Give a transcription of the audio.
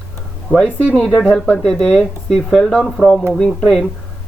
Why she needed help ಅಂತ ಇದೆ. She fell down from moving train.